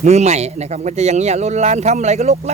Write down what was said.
มือใหม่นะครับ ก็จะอย่างเงี้ยลนลานทำอะไรก็ลก